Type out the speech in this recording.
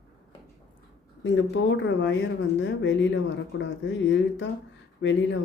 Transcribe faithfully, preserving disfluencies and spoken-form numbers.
நீங்கள் போடுற வயர் வந்து வெளியில் வரக்கூடாது, இழுத்தா வெளியில்.